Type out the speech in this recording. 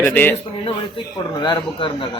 Use பண்ணினா மறுபடியும் தூக்கி போடணும் வேற புக்காக இருந்தாக்கா.